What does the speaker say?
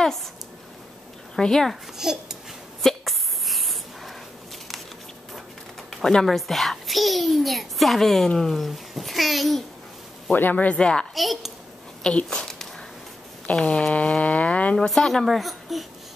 This? Right here. 6. 6. What number is that? 7. 7. 10. What number is that? 8. 8. And what's that number?